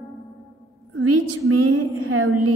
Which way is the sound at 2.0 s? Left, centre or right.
Right.